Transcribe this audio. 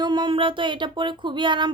মমরা তো এটা পরে খুবই আরাম।